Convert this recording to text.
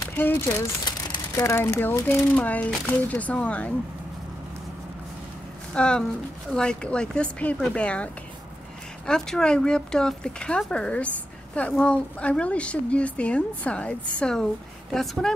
Pages that I'm building my pages on, like this paperback, after I ripped off the covers, thought, well, I really should use the inside, so that's what I'm